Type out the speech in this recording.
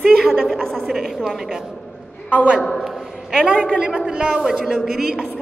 سه هدف اساسی را احتوا می‌کرد. اول، اعلای کلمت الله و جلوگیری از.